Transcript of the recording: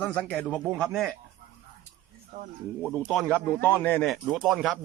ท่านสังเกตดูผักบุ้งครับนี่ ต้น โอ้โหดูต้นครับ ดูต้นนี่ดูต้นครับ